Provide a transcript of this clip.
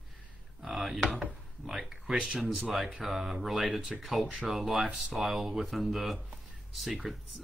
You know, like questions like related to culture, lifestyle within the secret.